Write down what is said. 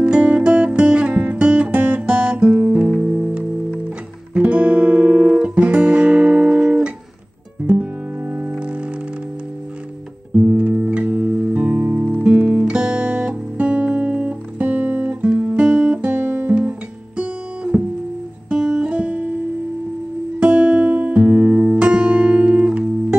(no speech)